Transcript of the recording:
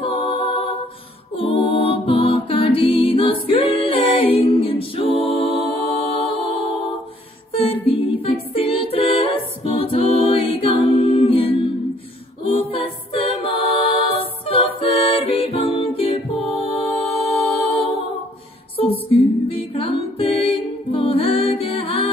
Og bak gardina skulle ingen sjå. For vi fekk stilt oss på tå i gangen og feste maska før vi banker på. Så sku vi klampe inn på høge.